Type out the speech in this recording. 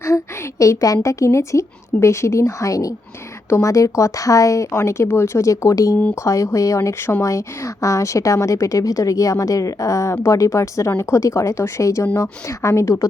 এই প্যানটা কিনেছি বেশি দিন হয়নি। তোমাদের কথায় অনেকে বলছো যে কোডিং ক্ষয় হয়ে অনেক সময় সেটা আমাদের পেটের ভেতরে গিয়ে আমাদের বডি পার্টসের অনেক ক্ষতি করে, তো সেই জন্য আমি দুটো।